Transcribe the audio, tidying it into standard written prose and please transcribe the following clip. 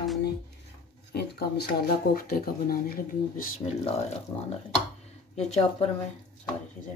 हमने इसका मसाला कोफ्ते का बनाने लगी हूँ। बिस्मिल्लाहिर्रहमानिर्रहीम। ये चापर में सारी चीज़ें।